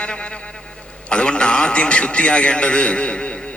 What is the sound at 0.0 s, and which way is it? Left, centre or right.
A man's voice, left.